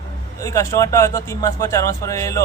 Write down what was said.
ওই কাস্টমারটা হয়তো 3 মাস পর 4 মাস পরে এলো।